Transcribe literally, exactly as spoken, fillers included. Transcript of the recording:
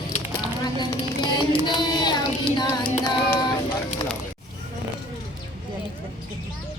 આનંદીબેનને અભિનંદન.